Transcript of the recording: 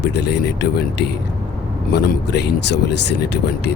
బిడ్డలైనటువంటి మనము గ్రహించవలసినటువంటి.